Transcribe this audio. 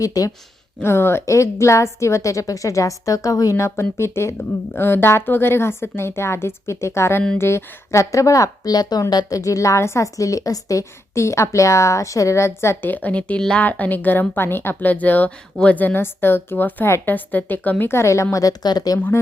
पिते. एक ग्लास किंवा त्याच्यापेक्षा जास्त का होईना पण पिते. दात वगैरे घासत नाही, त्या आधीच पिते, कारण जे रात्रभर आपल्या तोंडात जी लाळ साचलेली असते ती आपल्या शरीरात जाते आणि ती लाळ आणि गरम पाणी आपलं जे वजन असतं किंवा फॅट असतं ते कमी करायला मदत करते. म्हणून.